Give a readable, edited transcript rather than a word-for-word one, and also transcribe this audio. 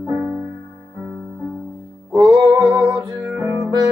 Go to bed.